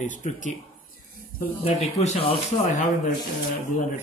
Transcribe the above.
Is to K. So that equation also I have in the design.